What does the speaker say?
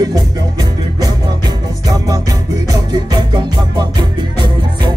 Come down with the grammar, no stammer, without it back a hammer with the words.